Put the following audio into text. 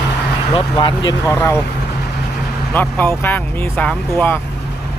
รถหวานเย็นของเรา น็อตเพลาข้างมี 3 ตัว